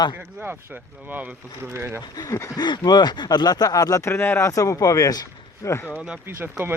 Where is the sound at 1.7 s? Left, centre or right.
Right.